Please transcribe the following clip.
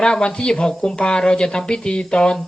วันที่ 26 กุมภาเราจะทำพิธีตอน